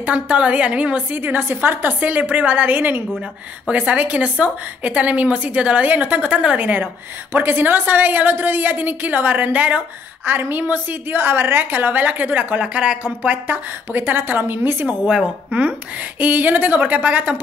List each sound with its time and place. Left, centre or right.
0.0 s a woman's voice: right
1.2 s a woman's voice: right
15.0 s a woman's voice: centre
15.6 s a woman's voice: right